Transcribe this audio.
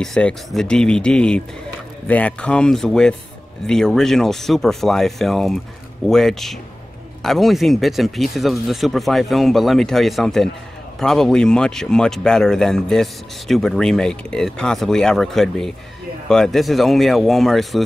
The DVD that comes with the original Superfly film, which I've only seen bits and pieces of the Superfly film, but let me tell you something, probably much, much better than this stupid remake it possibly ever could be. But this is only a Walmart exclusive.